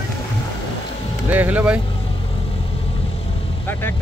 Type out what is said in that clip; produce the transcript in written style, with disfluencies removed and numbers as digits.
देख लो भाई।